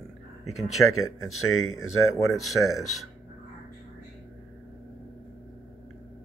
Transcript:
You can check it and see, is that what it says?